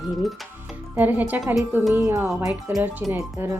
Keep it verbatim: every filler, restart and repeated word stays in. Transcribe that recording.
मी. तर ह्याच्याखाली तुम्ही व्हाईट कलरची नाही तर.